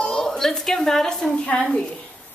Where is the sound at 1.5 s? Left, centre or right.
Left.